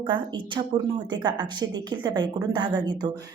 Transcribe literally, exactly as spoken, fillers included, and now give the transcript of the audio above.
का इच्छा पूर्ण होते का? अक्षय देखील त्या बाईकडून धागा घेतो.